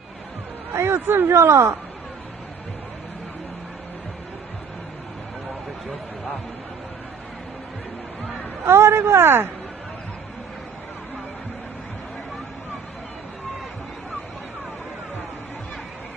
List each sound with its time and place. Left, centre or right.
0.7 s speech: right
8.6 s speech: right